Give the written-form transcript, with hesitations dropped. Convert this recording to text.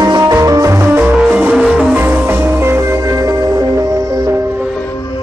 (no speech)